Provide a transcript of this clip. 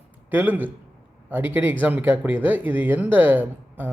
தெலுங்கு அடிக்கடி எக்ஸாம் கேட்கக்கூடியது. இது எந்த